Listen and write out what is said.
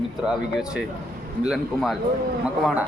મિત્ર આવી ગયો છે મિલન કુમાર મકવાણા.